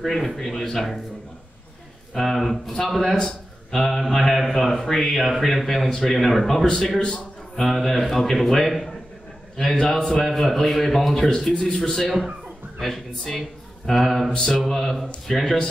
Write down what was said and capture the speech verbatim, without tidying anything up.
Creating the freedom you desire in your own life. Um, on top of that, um, I have uh, free uh, Freedom Phalanx Radio Network bumper stickers uh, that I'll give away. And I also have uh, L U A Volunteers koozies for sale, as you can see. Um, so uh, if you're interested,